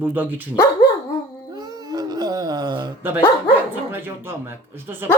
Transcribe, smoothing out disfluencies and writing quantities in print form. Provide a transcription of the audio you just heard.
Bulldogi czy nie? Dobra, ja wam powiem, co powiedział Tomek, że to są